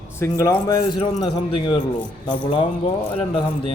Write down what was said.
Single ആകുമ്പോൾ ഏകദേശം 1 something വരുള്ളൂ, ഡബിൾ ആകുമ്പോൾ 2 സംതിങ്.